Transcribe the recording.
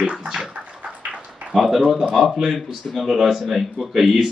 ఉల్లేఖించారు. ఆ తర్వాత half line పుస్తకంలో రాసిన ఇంకొక ఈ.